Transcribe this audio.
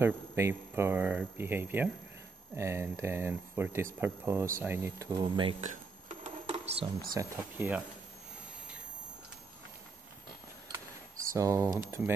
Vapor behavior, and then for this purpose I need to make some setup here. So to make